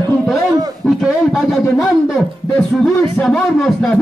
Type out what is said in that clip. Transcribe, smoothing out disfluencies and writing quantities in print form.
Junto a Él y que Él vaya llenando de su dulce amor nuestra vida.